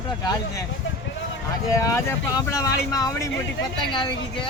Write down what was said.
ઢાલ છે. આજે આપણા વાડીમાં આવડી મોટી પતંગ આવી ગઈ છે.